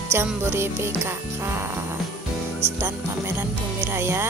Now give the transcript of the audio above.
Jambore PKK, stand pameran Bumiraya.